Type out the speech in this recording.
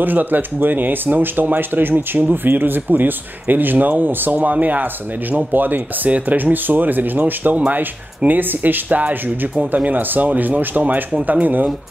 Do Atlético Goianiense não estão mais transmitindo o vírus e por isso eles não são uma ameaça, né? Eles não podem ser transmissores, eles não estão mais nesse estágio de contaminação, eles não estão mais contaminando.